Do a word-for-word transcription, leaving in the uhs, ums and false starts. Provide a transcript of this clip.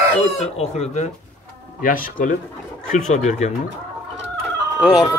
O'ta oxirida yashiq qilib kul solib berganman. U orqa.